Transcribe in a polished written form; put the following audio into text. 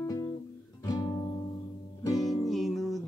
Menino.